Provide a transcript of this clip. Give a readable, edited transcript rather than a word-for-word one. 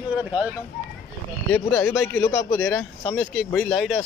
वगैरह दिखा देता हूँ। ये पूरा हैवी बाइक की लुक आपको दे रहे हैं। सामने इसकी एक बड़ी लाइट है।